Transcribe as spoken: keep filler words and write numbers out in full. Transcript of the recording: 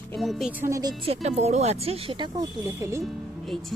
এবং পেছনে দেখছি একটা বড় আছে, সেটাকেও তুলে ফেলি। এই যে।